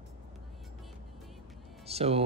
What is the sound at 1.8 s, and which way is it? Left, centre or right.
Music, centre.